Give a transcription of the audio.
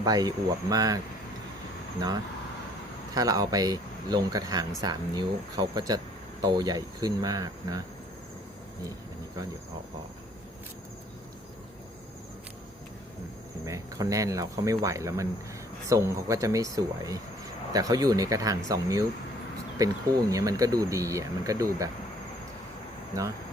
ใบอวบมาก เนาะ ถ้าเราเอาไปลงกระถาง3 นิ้วเขาก็จะโตใหญ่ขึ้นมากนะ นี่อันนี้ก็เดี๋ยวเอาออก เห็นไหมเขาแน่นเราเขาไม่ไหวแล้วมันทรงเขาก็จะไม่สวย แต่เขาอยู่ในกระถาง2 นิ้ว เป็นคู่อย่างเงี้ยมันก็ดูดีอ่ะมันก็ดูแบบ เนาะ